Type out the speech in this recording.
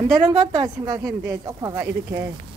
안 되는 것 같다 생각했는데 쪽파가 이렇게.